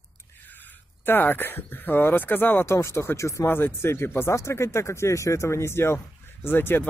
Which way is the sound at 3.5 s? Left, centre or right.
Left.